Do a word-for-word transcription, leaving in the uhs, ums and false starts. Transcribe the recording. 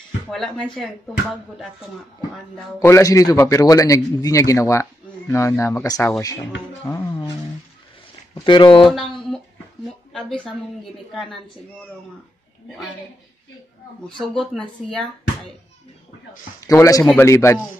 Wala man siya tubag gud ato nga kuan daw. Wala siya dito ba, pero wala niya, hindi niya ginawa, no, na mag-asawa siya. Ah. Pero Unang mo, mo, abi sa mong ginikanan siguro nga kuan. Musugot na siya kay kaya wala siya mabalibad. Oh.